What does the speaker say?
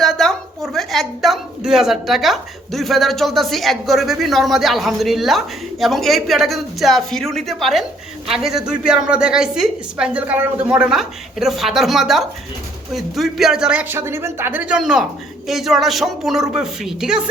দাম পড়বে একদম 2000 টাকা। দুই ফেদার চলতেছি, এক গড়ে বেবি নর্মাদি আলহামদুলিল্লাহ। এবং এই পেয়ারটা কিন্তু ফিরেও নিতে পারেন। আগে যে দুই পেয়ার আমরা দেখাইছি স্প্যাঞ্জেল কালারের মধ্যে মডেনা, এটার ফাদার মাদার, ওই দুই পেয়ার যারা একসাথে নেবেন তাদের জন্য এই জোড়াটা সম্পূর্ণরূপে ফ্রি, ঠিক আছে?